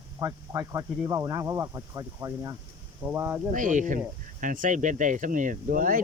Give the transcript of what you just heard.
ข่อยสิได้เว้านะ เพราะว่าข่อยนะ เพราะว่าเงิน ไม่ ตัวนี้ คันใส่เบ็ดได้ส่ำนี้ด้วย